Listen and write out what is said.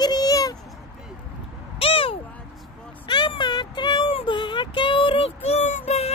Alegria. Eu, a Macumba, que urucumba.